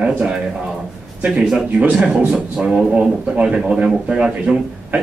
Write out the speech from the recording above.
一就係，即係其實如果真係好純粹，我目的，我哋嘅目的啦，其中喺。